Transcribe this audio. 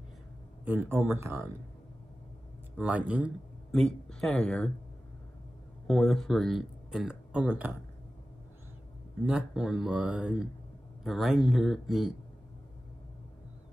in overtime. Lightning beat Senators 4-3 in overtime. Next one was the Rangers beat